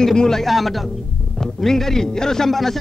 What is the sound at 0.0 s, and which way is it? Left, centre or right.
Speech, centre.